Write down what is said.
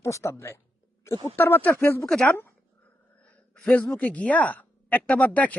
প্রস্তাব দেয়। ওই কুত্তার বাচ্চার ফেসবুকে যান, ফেসবুকে গিয়া একটা বার দেখেন।